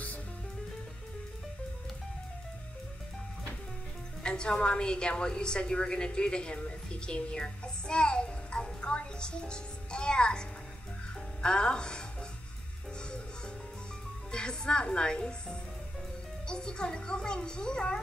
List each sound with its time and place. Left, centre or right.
4.2 s a woman's voice: left
11.4 s a child's voice: left
14.3 s a child's voice: left